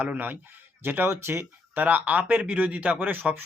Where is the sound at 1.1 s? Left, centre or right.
Right.